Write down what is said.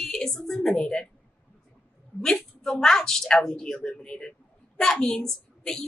Is illuminated with the latched LED illuminated, that means that you